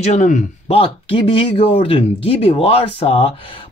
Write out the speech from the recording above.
Canım bak, gibiyi gördün. Gibi varsa.